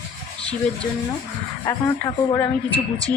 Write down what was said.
শিবের জন্য। এখনও ঠাকুর ঘরে আমি কিছু গুছিয়ে।